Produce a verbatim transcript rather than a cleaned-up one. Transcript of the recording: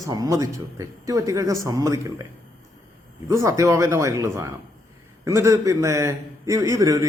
സമ്മതിച്ചു. തെറ്റ് പറ്റിക്കഴിഞ്ഞാൽ സമ്മതിക്കണ്ടേ? ഇത് സത്യഭാമേന്റെ മാതിരിയുള്ള സാധനം. എന്നിട്ട് പിന്നെ ഇ- ഇവരൊരു.